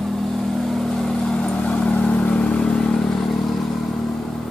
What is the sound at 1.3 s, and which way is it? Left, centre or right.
Vehicle, centre.